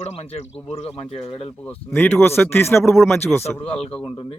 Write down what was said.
కూడా మంచిగా గుబురుగా, మంచిగా వెడల్పుగా వస్తుంది. నీట్గా వస్తుంది. తీసినప్పుడు కూడా మంచిగా వస్తుంది. అప్పుడు అల్కగా ఉంటుంది.